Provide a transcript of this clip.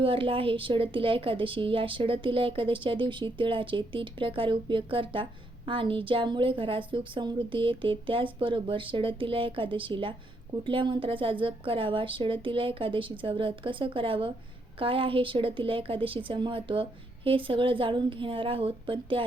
रविवारला आहे षटतिला एकादशी. या षटतिला एकादशीच्या दिवशी तिळाचे तीन प्रकारे उपयोग करता आणि ज्यामुळे घरात सुख समृद्धी येते. त्याचबरोबर षटतिला एकादशीला कुठल्या मंत्राचा जप करावा, षटतिला एकादशीचं व्रत कसं करावं, काय आहे षटतिला एकादशीचं महत्त्व, हे सगळं जाणून घेणार आहोत. पण त्या